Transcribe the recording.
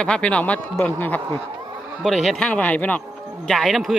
พาพี่น้องมาเบิ่งนะครับ บ่ได้เฮ็ดห้างไว้ให้พี่น้องใหญ่น้ำพื้น